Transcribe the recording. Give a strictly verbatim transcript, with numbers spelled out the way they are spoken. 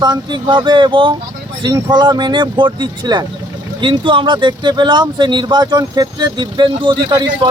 তান্ত্রিকভাবে এবং শৃঙ্খলা মেনে ভোট দিচ্ছিলেন, কিন্তু আমরা দেখতে পেলাম সেই নির্বাচন ক্ষেত্রে দিব্যেন্দু অধিকারী।